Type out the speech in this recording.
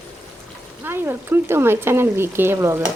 Hi, welcome to my channel VK vlogger.